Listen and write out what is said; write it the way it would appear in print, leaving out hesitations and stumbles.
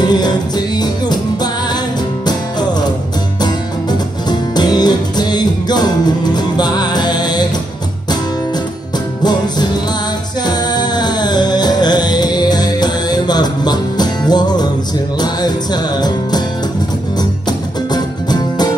A day go by, a day go by. Once in a lifetime, once in a lifetime.